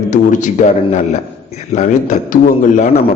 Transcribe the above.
எடுத்து உரிச்சிட்டாருன்னு அல்ல. எல்லாமே தத்துவங்கள்லாம் நம்ம.